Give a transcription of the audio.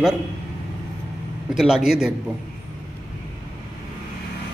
এবার এতে লাগিয়ে দেখব।